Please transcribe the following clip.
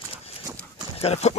I gotta put